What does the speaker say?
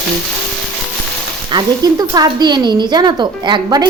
আগে কিন্তু ভাপ দিয়ে নিইনি জানো তো, একবারে।